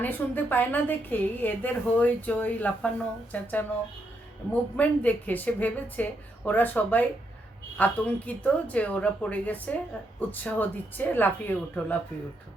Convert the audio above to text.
কানে শুনতে পায় না দেখেই এদের হই চই, লাফানো চেঁচানো মুভমেন্ট দেখে সে ভেবেছে ওরা সবাই আতঙ্কিত যে ওরা পড়ে গেছে, উৎসাহ দিচ্ছে, লাফিয়ে ওঠো, লাফিয়ে ওঠো।